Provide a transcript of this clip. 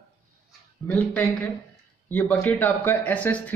Milk tank है। ये bucket आपका SS3।